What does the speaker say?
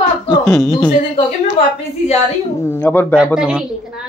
आपको दूसरे दिन कहोगे मैं वापस ही जा रही हूँ। अपन बैबन।